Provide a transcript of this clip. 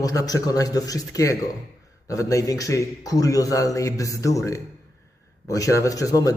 Można przekonać do wszystkiego, nawet największej kuriozalnej bzdury, bo on się nawet przez moment